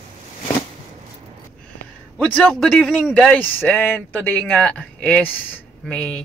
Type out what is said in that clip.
What's up? Good evening, guys! And today nga is May